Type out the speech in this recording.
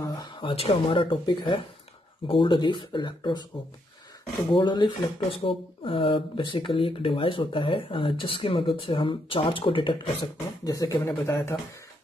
आज का हमारा टॉपिक है gold leaf electroscope. तो gold leaf electroscope basically एक डिवाइस होता है जिसकी मदद से हम चार्ज को डिटेक्ट कर सकते हैं। जैसे कि मैंने बताया था।